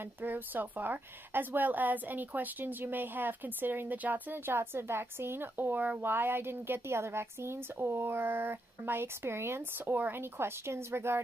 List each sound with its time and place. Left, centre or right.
0.0 s speech: right